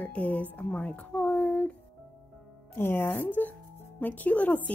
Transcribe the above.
Here is my card and my cute little sea.